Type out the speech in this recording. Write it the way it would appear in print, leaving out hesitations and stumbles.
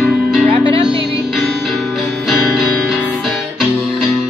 Wrap it up, baby.